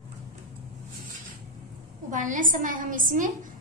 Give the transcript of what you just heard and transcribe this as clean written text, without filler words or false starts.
उबालने समय हम इसमें